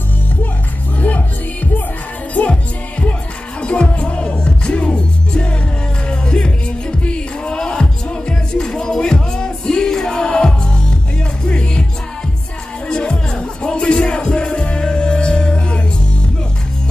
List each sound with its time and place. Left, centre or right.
0.9 s music: left
2.5 s music: left
12.8 s music: left